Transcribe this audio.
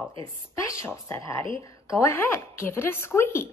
Is special, said Hattie. Go ahead, give it a squeeze.